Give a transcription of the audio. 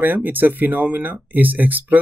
പറയാം, it's a phenomena is express.